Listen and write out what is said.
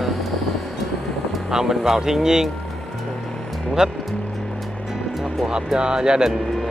Hòa mình vào thiên nhiên cũng thích, nó phù hợp cho gia đình.